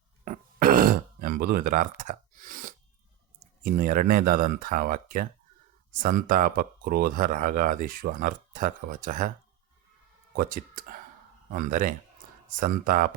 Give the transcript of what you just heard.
ಎಂಬುದು ಇದರ ಅರ್ಥ. ಇನ್ನು ಎರಡನೇದಾದಂಥ ವಾಕ್ಯ, ಸಂತಾಪ ಕ್ರೋಧ ರಾಗಾದಿಷು ಅನರ್ಥಕವಚಃ ಕ್ವಚಿತ್, ಅಂದರೆ ಸಂತಾಪ.